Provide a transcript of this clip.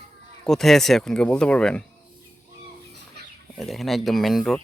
কোথায় আছে এখন কেউ বলতে পারবেন? এই দেখেন একদম মেন রোড।